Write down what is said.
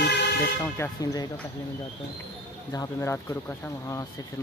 देखता हूँ क्या सीन रहेगा। पहले मैं जाता हूँ जहाँ पे मैं रात को रुका था, वहाँ से फिर।